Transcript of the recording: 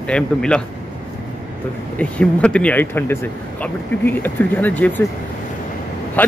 Time तो मिला, तो एक हिम्मत नहीं आई ठंडे से काफ़ी, क्योंकि एक्चुअली क्या है ना, जेब से।